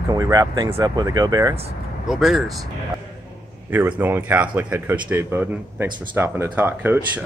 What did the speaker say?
Can we wrap things up with a Go Bears? Go Bears! Here with Nolan Catholic head coach Dave Boden. Thanks for stopping to talk, Coach.